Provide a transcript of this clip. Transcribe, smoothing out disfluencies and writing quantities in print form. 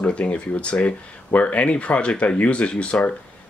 Of thing, if you would say, where any project that uses USART